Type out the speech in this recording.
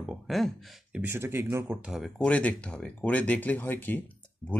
হ্যাঁ, এই বিষয়টাকে ইগনোর করতে হবে, করে দেখতে হবে। করে দেখলেই হয় কি, ভুল।